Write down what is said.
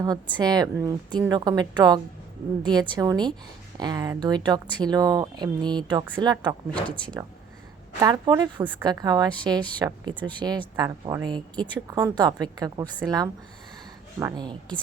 হচ্ছে 3 রকমের টক দিয়েছে উনি। দই টক ছিল, এমনি টক ছিল, আর টক মিষ্টি ছিল। তারপরে ফুচকা খাওয়া শেষ, সব কিছু শেষ। তারপরে কিছুক্ষণ তো অপেক্ষা করছিলাম, মানে কিছু।